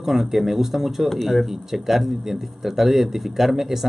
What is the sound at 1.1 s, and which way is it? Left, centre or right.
Speech, centre.